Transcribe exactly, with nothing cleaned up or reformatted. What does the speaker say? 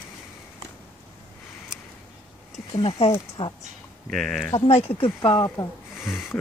Give them a haircut. Yeah. I'd make a good barber.